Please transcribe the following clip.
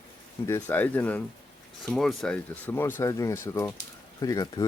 근데 사이즈는 small 사이즈, small 사이즈 중에서도 허리가 더